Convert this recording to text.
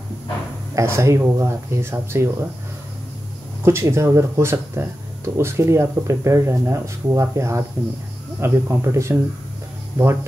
ऐसा ही होगा, आपके हिसाब से ही होगा, कुछ इधर उधर हो सकता है, तो उसके लिए आपको प्रिपेयर रहना है, उसको वो आपके हाथ में नहीं है। अभी कंपटीशन बहुत।